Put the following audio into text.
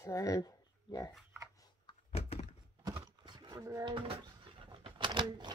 So yeah, one of those.